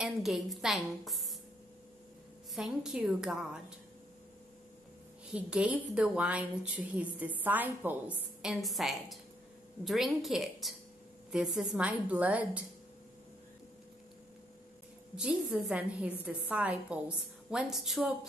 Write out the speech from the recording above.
and gave thanks. "Thank you, God." He gave the wine to his disciples and said, "Drink it. This is my blood." Jesus and his disciples went to a